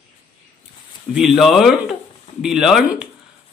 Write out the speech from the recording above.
We learned.